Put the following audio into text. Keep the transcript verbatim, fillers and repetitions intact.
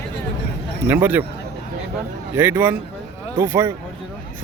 Number చెప్పు. Eight one two five.